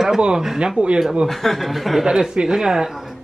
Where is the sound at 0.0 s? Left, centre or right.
Centre.